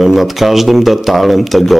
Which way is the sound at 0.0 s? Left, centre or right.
Centre.